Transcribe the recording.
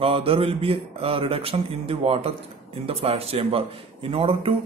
there will be a reduction in the water in the flash chamber. In order to